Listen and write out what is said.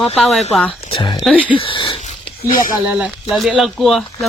ว่าป้าไวกว่า ใช่ เรียกอะไรเลยเราเรียกเรากลัวเรา